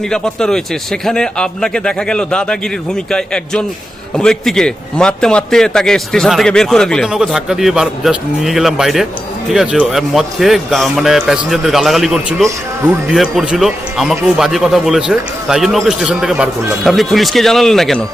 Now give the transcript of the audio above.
নিরাপত্তা রয়েছে, সেখানে আপনাকে দেখা গেল দাদাগিরির ভূমিকায় একজন ব্যক্তিকে মারতে মারতে তাকে স্টেশন থেকে বের করে দিলেন। ওকে ধাক্কা দিয়ে জাস্ট নিয়ে গেলাম বাইরে, ঠিক আছে। মদ খেয়ে মানে প্যাসেঞ্জারদের গালাগালি করছিল, রুট বিহেভ করছিল, আমাকেও বাজে কথা বলেছে, তাই জন্য ওকে স্টেশন থেকে বার করলাম। আপনি পুলিশকে জানালেন না কেন?